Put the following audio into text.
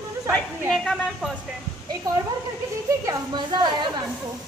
But Priyanka ma'am first है। एक और बार करके देखिए क्या मजा आया मैम को।